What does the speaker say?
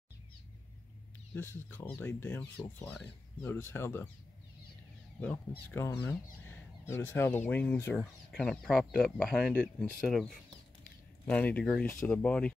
This is called a damselfly. Notice how the, well, it's gone now. Notice how the wings are kind of propped up behind it instead of 90 degrees to the body.